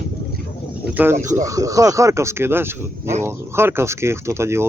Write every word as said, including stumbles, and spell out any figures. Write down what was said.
Это х- х- харьковские, да, делал? Харьковские кто-то делал.